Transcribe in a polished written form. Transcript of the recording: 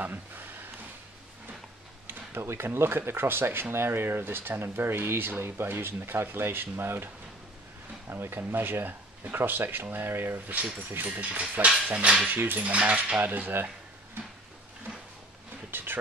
But we can look at the cross-sectional area of this tendon very easily by using the calculation mode, and we can measure the cross-sectional area of the superficial digital flexor tendon just using the mouse pad as a to